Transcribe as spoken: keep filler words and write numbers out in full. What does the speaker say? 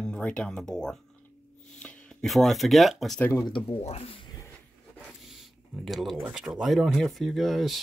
Right down the bore. Before I forget, let's take a look at the bore. Let me get a little extra light on here for you guys.